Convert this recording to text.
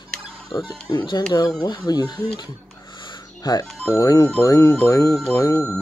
Nintendo, what were you thinking? Hi, boing, boing, boing, boing.